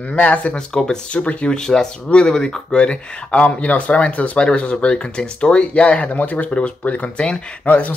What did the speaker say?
Massive in scope. It's super huge, so that's really, really good. You know, Spider-Man Into the Spider-Verse was a very contained story. Yeah, it had the multiverse, but it was really contained. No, this one's